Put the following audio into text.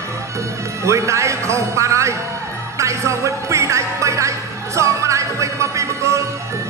មួយដៃខុសបាត់ហើយ ដៃសងវិញ ពីរដៃ បីដៃ សងមួយដៃមកវិញរបស់ពីបង្គោល។